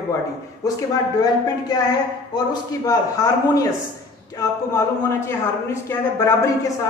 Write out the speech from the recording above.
Body. उसके बाद development क्या है और उसके बाद हारमोनियस आपको मालूम होना चाहिए। हारमोनियस क्या है, बराबरी के साथ।